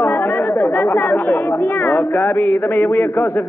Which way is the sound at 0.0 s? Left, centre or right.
Left.